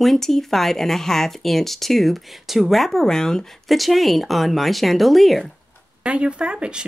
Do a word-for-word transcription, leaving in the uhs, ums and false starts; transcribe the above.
twenty-five and a half inch tube to wrap around the chain on my chandelier. Now your fabric should